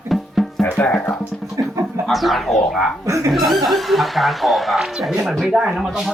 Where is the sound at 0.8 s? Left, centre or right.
Left.